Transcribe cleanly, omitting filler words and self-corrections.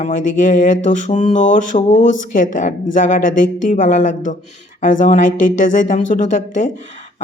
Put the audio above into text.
ওইদিকে এত সুন্দর সবুজ ক্ষেত, আর জায়গাটা দেখতেই ভালো লাগতো। আর যখন আইটা আইটা যাইতাম ছোটো থাকতে।